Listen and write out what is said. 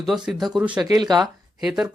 निर्दोष सिद्ध करू शकेल का, हे तर.